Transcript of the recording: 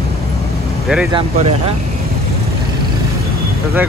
धेरै जाम पऱ्यो। त्यो चाहिँ।